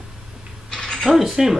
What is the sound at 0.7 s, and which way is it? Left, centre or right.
Mechanisms, centre.